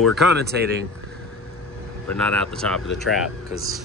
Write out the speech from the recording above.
We're condensating, but not out the top of the trap because